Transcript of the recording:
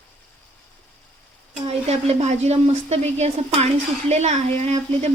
पहा, इथे आपल्या भाजीला मस्तपैकी असं पाणी सुटलेलं आहे आणि आपली ते.